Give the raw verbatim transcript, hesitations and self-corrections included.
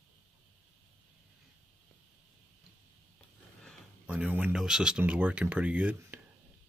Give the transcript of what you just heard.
My new window system's working pretty good.